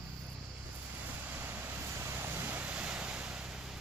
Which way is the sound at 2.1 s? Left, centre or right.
Right.